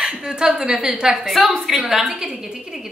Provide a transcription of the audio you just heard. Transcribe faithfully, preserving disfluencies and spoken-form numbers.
Du tölten är fyrtaktig. Som skritten. Tiki, tiki, tiki, tiki.